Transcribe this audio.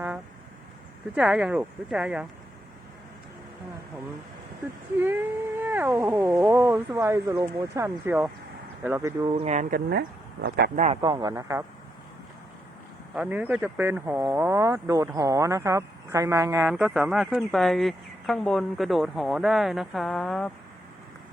บ ตุ๊จ๋าอย่างลูกตุ๊จ๋าอย่าง ผมตุ๊เจ้าโอ้โหสบาย slow motion เชียว เดี๋ยวเราไปดูงานกันนะ เรากัดหน้ากล้องก่อนนะครับ ตอนนี้ก็จะเป็นหอโดดหอนะครับ ใครมางานก็สามารถขึ้นไปข้างบนกระโดดหอได้นะครับ